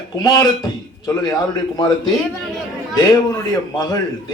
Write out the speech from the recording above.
குமாரத்தி. சொல்லுங்க, யாருடைய குமாரத்தி? தேவனுடைய மகள்.